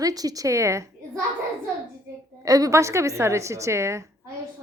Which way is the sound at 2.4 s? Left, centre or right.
Right.